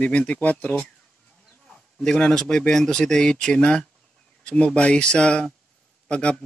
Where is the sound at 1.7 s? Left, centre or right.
Centre.